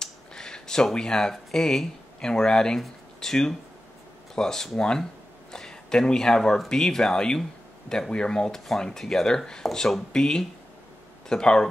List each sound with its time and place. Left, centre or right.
0.0 s speech: centre